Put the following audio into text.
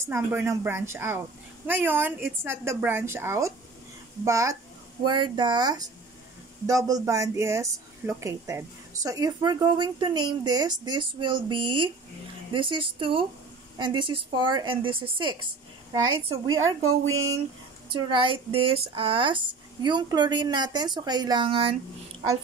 Number ng branch out. Ngayon, it's not the branch out, but where the double bond is located. So, if we're going to name this, this will be, this is 2, and this is 4, and this is 6, right? So, we are going to write this as yung chlorine natin. So, kailangan